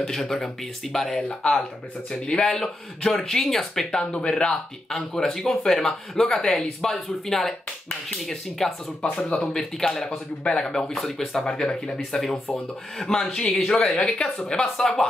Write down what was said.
Centrocampisti, Barella, altra prestazione di livello, Jorginho aspettando Verratti, ancora si conferma, Locatelli sbaglia sul finale, Mancini che si incazza sul passaggio dato un verticale, la cosa più bella che abbiamo visto di questa partita per chi l'ha vista fino in fondo. Mancini che dice Locatelli, ma che cazzo fai? Passala qua.